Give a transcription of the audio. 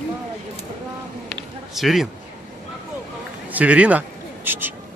Северин. Северина.